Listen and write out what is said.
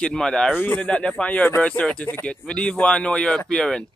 Mother. I really that deh pon your birth certificate. Mi don't even waan know your parent.